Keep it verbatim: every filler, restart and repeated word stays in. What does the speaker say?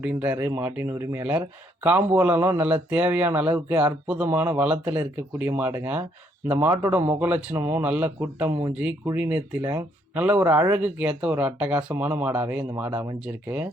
அப்படின்றாரு மாட்டின் உரிமையாளர். காம்பு வளம் நல்ல தேவையான அளவுக்கு அற்புதமான வளத்தில் இருக்கக்கூடிய மாடுங்க. இந்த மாட்டோட முகலட்சணமும் நல்ல குட்டம் மூஞ்சி, குழி நெத்தியில் நல்ல ஒரு அழகுக்கு ஏற்ற ஒரு அட்டகாசமான மாடாகவே இந்த மாடு அமைஞ்சிருக்கு.